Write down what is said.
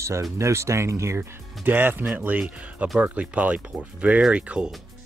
So no staining here. Definitely a Berkeley Polypore. Very cool.